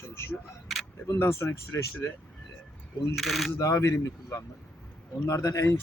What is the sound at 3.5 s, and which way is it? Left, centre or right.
Speech, left.